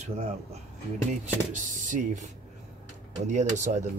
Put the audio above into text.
One out. You would need to see if on the other side the